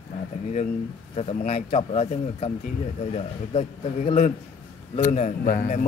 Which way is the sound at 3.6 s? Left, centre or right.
Left.